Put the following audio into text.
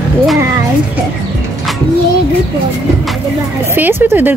ये भी फेस भी तो इधर।